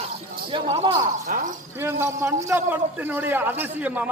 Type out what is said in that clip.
ஏ மாமா, இந்த மண்டபத்தினுடைய அதிசயம் மாமா.